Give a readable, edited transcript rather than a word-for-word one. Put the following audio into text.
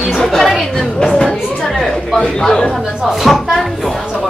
이 손가락에 있는 숫자를 오빠는 말을 하면서 딴 저걸.